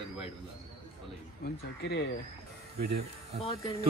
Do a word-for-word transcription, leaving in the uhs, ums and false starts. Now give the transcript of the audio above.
हुन्छ के अरे वीडियो। बहुत गर्मी।